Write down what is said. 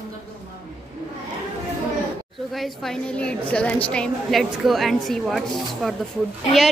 So guys, finally it's lunch time. Let's go and see what's for the food. Here.